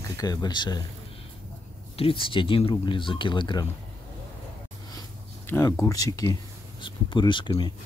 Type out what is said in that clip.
Какая большая. 31 рубль за килограмм. А огурчики с пупырышками.